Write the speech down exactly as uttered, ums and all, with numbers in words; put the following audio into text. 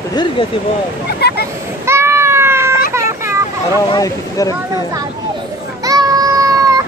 غرقت يا بابا، حرام عليك تغرق فيها.